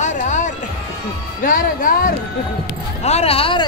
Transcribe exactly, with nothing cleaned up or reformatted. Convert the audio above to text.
हर हर घर घर हर हर।